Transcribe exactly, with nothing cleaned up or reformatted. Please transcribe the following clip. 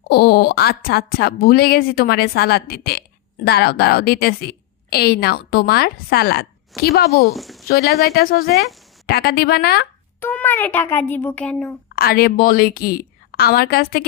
ও আচ্ছা আচ্ছা, ভুলে গেছি তোমারে সালাদ দিতে। দাঁড়াও দাঁড়াও, দিতেছি। এই নাও তোমার সালাদ। কি বাবু, চইলা যাইতাছো যে, টাকা দিবা না? তোমারে টাকা দিব কেন? আরে বলে কি, আমার কাছ থেকে।